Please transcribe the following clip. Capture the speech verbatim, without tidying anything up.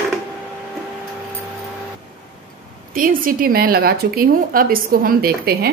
तीन सीटी मैं लगा चुकी हूँ। अब इसको हम देखते हैं।